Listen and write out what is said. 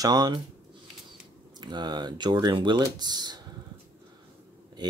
Sean, Jordan Willits,